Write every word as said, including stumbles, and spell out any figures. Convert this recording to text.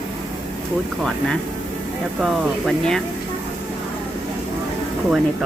Food court นะ แล้วก็วันเนี้ย ครัวในต